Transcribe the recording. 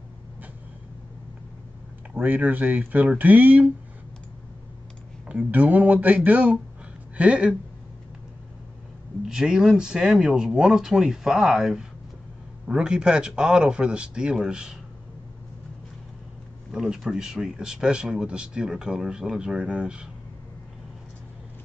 Raiders a filler team. Doing what they do. Hitting. Jaylen Samuels, 1 of 25. Rookie patch auto for the Steelers. That looks pretty sweet, especially with the Steeler colors. That looks very nice.